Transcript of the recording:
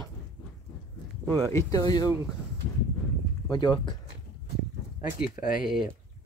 Újra itt vagyunk. Vagyok. Neki fehér.